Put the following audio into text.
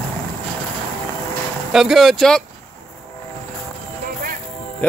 Have a good chop.